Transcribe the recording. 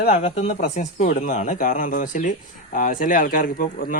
അകത്തുനിന്ന് pressing screw ഇടുന്നതാണ്. കാരണം എന്താണെന്ന് വെച്ചാൽ ചില ആൾക്കാർക്ക് ഇപ്പോൾ